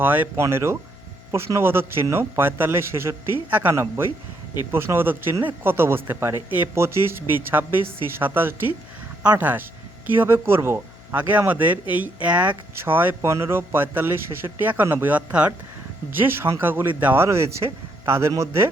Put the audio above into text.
6, 15 প্রশ্নবোধক চিহ্ন 45, 66, 91, এই প্রশ্নবোধক চিহ্নে কত বসতে পারে? এ 25, B 26, C 27, D 28। কীভাবে করব? আগে আমাদের এই 1, 6, 15, 45, 66, 91 অর্থাৎ যে সংখ্যাগুলি দেওয়া রয়েছে তাদের মধ্যে।